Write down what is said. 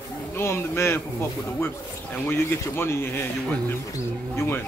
You know I'm the man for fuck with the whips. And when you get your money in your hand, you went different. You went.